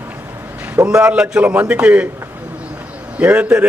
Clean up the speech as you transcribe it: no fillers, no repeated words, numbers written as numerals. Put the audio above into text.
96 లక్షల మందికి ఏవైతే